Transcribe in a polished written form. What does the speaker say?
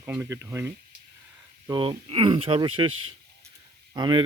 Communicate হয়নি। তো সর্বশেষ আমের।